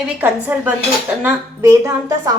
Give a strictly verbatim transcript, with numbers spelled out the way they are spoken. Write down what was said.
ಕನ್ಸಲ್ಲಿ ಬಂದು ತನ್ನ ವೇದಾಂತ.